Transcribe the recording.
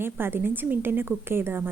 15 minute തന്നെ cook ചെയ്താൽ മതി.